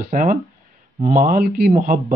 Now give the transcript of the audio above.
7, माल की मोहब्बत।